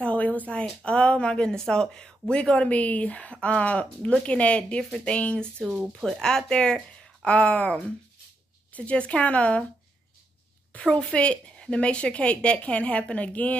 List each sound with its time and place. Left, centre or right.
0.0 s a sound: left
0.8 s speech: centre
5.8 s speech: centre; by 7.7 s left
8.7 s speech: left
10.7 s speech: left